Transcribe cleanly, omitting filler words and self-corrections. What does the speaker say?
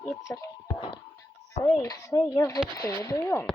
І це, і це я викидаю.